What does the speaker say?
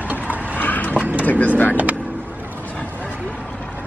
Take this back.